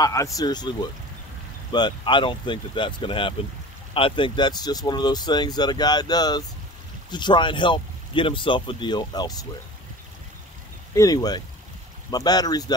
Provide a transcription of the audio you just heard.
I seriously would. But I don't think that that's going to happen. I think that's just one of those things that a guy does to try and help get himself a deal elsewhere. Anyway, my battery's dying.